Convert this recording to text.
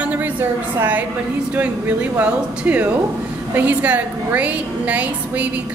On the reserve side, but he's doing really well too. But he's got a great, nice wavy